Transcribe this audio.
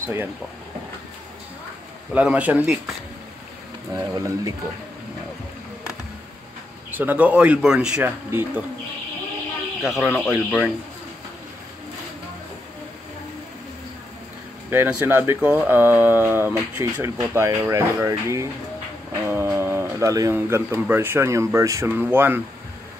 So yan po. Wala naman siyang leak. Walang leak oh. So nag-oil burn siya dito. Kakaroon ng oil burn. Gaya ng sinabi ko, mag-change oil po tayo regularly. Lalo yung gantong version, yung version 1.